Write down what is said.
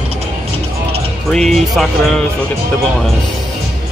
3 Sakuras will get the bonus.